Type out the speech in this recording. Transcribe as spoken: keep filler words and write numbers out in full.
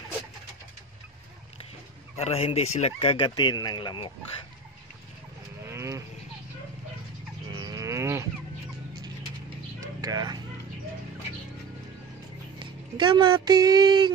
Para hindi sila kagatin ng lamok. Mm. Mm. Ka. Gamating!